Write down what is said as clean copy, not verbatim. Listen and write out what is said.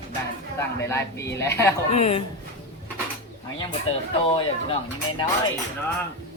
ตั้งได้หลายปีแล้ว ยังบ่เติบโตอยู่พี่น้อง ยังน้อยๆ พี่น้อง